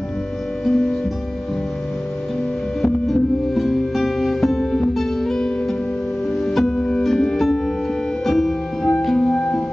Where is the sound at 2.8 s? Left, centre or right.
Centre.